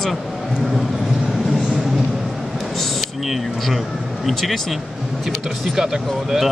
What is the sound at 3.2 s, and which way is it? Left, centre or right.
Speech, centre.